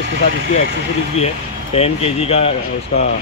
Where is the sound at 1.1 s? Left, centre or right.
Left.